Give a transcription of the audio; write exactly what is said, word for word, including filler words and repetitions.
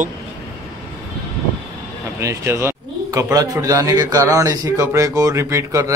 अपने स्टेशन कपड़ा छूट जाने के कारण इसी कपड़े को रिपीट कर रहे।